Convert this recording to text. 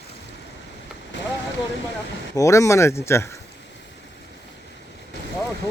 아, 오랜만에. 오랜만에 진짜. 아,